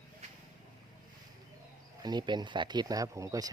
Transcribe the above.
อันนี้เป็นสาธิตนะครับ ผมก็